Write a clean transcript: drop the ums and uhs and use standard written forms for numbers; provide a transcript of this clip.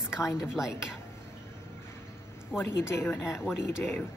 It's kind of like, what do you do in it? What do you do?